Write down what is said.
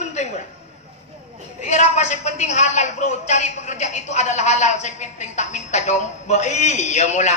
Penting, Bro. Iyâ, apa sè penting halal, Bro. Cari pekerjaan itu adalah halal, sè penting ta' minta, Cong. Ba iyâ, mola.